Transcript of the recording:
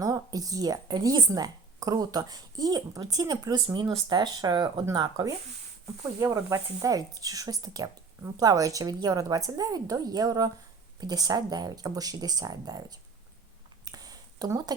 Є різне, круто. І ціни плюс-мінус теж однакові. По євро 29 чи щось таке. Плаваючи від євро 29 до євро 59 або 69. Тому